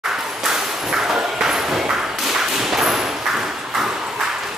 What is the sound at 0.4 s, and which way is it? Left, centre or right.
Ping, centre.